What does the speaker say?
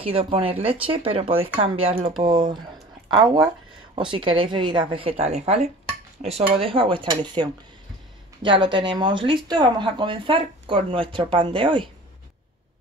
Elegido poner leche, pero podéis cambiarlo por agua o si queréis bebidas vegetales, ¿vale? Eso lo dejo a vuestra elección. Ya lo tenemos listo, vamos a comenzar con nuestro pan de hoy.